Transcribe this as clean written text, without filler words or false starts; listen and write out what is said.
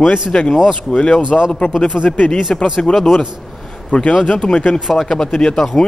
Com esse diagnóstico, ele é usado para poder fazer perícia para seguradoras. Porque não adianta o mecânico falar que a bateria está ruim.